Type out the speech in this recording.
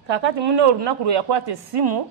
Kaakati munne olunaku lwe yakwata essimu.